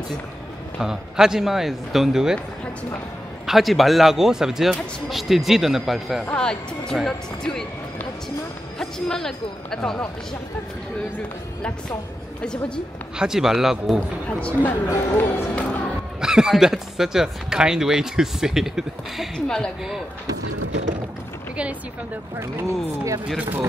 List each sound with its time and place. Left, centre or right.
0.7 s speech: centre
3.4 s speech: centre
6.2 s speech: centre
8.7 s speech: centre
12.4 s speech: centre
13.2 s speech: centre
14.2 s speech: centre
14.7 s speech: left
16.2 s speech: centre
19.3 s speech: centre
22.6 s speech: right
23.3 s speech: right